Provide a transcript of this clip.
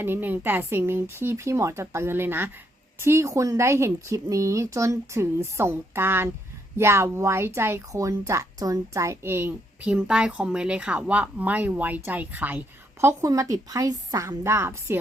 นิดนึงแต่สิ่งหนึ่งที่พี่หมอจะเตือนเลยนะ ที่คุณได้เห็นคลิปนี้จนถึงสงกรานต์อย่าไว้ใจคนจะจนใจเอง พิมพ์ใต้คอมเมนต์เลยค่ะว่าไม่ไว้ใจใคร เพราะคุณมาติดไพ่สามดาบเสีย